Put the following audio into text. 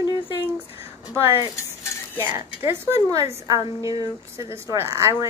New things, but yeah, this one was new to the store that I went.